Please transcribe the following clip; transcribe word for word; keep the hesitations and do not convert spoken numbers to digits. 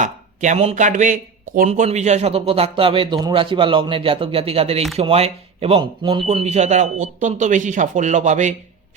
কেমন কাটবে, কোন কোন বিষয়ে সতর্ক থাকতে হবে ধনুরাশি বা লগ্নের জাতক জাতিকাদের এই সময় এবং কোন কোন বিষয়ে তারা অত্যন্ত বেশি সাফল্য পাবে।